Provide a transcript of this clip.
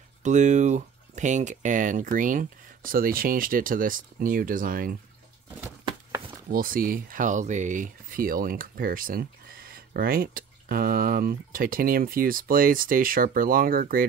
Blue, pink, and green. So they changed it to this new design. We'll see how they feel in comparison, right? Titanium fused blades stay sharper longer, greater.